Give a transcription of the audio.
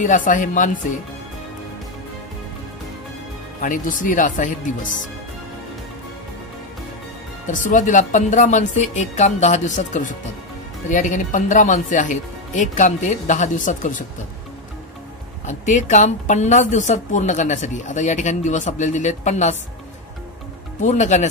रास आहे माणसे आणि दुसरी रास आहे दिवस. तर सुरुवातीला 15 माणसे एक काम 10 दिवसात करू शकतात. तर या ठिकाणी 15 माणसे आहेत, एक काम ते 10 दिवसात करू शकतात आणि ते काम 50 दिवसात पूर्ण करण्यासाठी, आता या ठिकाणी दिवस आपल्याला दिले आहेत 50, पूर्ण करण्यासाठी.